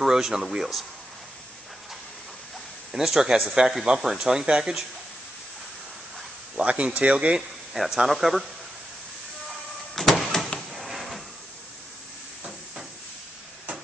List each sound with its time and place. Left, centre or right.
0.0 s speech: centre
2.9 s speech: centre
6.5 s speech: right
7.7 s speech: centre
9.9 s a sound: centre